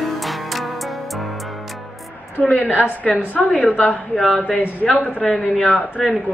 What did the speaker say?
Tulin äsken salilta ja tein siis jalkatreenin ja.